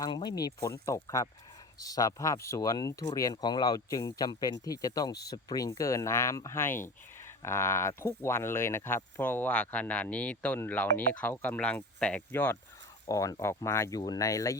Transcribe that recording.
ยังไม่มีฝนตกครับ สภาพสวนทุเรียนของเราจึงจำเป็นที่จะต้องสปริงเกอร์น้ำให้ ทุกวันเลยนะครับ เพราะว่าขณะนี้ต้นเหล่านี้เขากำลังแตกยอดอ่อนออกมาอยู่ในระ